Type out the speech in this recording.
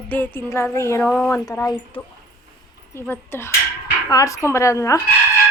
ಮುದ್ದೆ ತಿನ್ಲಾರ್ದೆ ಏನೋ ಒಂಥರ ಇತ್ತು. ಇವತ್ತು ಆಡಿಸ್ಕೊಂಬರೋದನ್ನ.